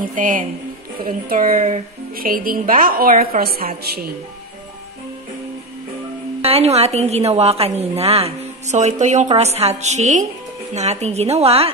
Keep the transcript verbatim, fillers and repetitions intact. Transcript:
Gamitin. Contour shading ba or cross-hatching? Yan yung ating ginawa kanina. So, ito yung cross-hatching na ating ginawa.